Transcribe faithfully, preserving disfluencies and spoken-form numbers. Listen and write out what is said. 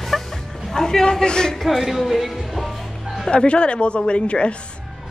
I feel like I could go to a wedding. I'm pretty sure that it was a wedding dress.